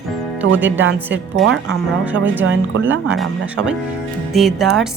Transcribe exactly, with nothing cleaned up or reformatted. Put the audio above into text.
তো ওদের ডান্সের পর আমরাও সবাই জয়েন করলাম, আর আমরা সবাই দেদার।